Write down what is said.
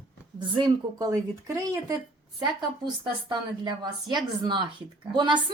Взимку, коли відкриєте, ця капуста стане для вас як знахідка. Бо на